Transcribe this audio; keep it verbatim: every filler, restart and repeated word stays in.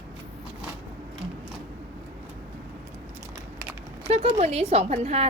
สร้อยข้อมือนี้ สองพันห้าร้อย